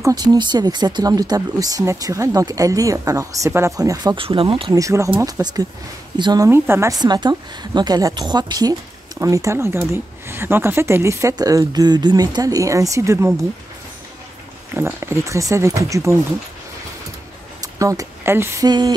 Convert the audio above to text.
On continue ici avec cette lampe de table aussi naturelle. Donc elle est, alors c'est pas la première fois que je vous la montre, mais je vous la remontre parce que ils en ont mis pas mal ce matin. Donc elle a trois pieds en métal, regardez. Donc en fait elle est faite de métal et ainsi de bambou. Voilà, elle est tressée avec du bambou. Donc elle fait